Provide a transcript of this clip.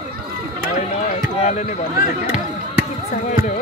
होइन, उहाँले नै भन्नुभयो क्या, मैले हो।